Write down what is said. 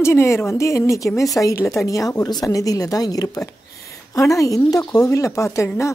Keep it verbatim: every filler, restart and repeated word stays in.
ஆஞ்சநேயர் வந்து என்றைக்குமே சைடில் தனியாக ஒரு சந்நிதியில் தான் இருப்பார். ஆனால் இந்த கோவிலில் பார்த்தோன்னா.